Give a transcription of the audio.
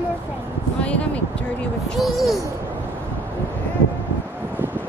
More friends. Oh, you got me dirty with chocolate.